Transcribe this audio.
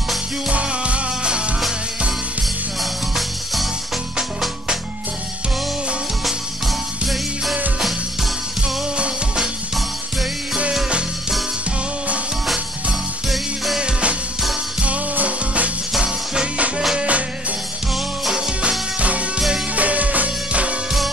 You whine. Oh, baby, oh, baby, oh, baby, oh, baby, oh, baby.